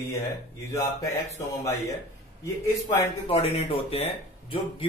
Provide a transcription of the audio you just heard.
ये है, ये जो आपका x, y है, ये इस पॉइंट के कोऑर्डिनेट होते हैं जो।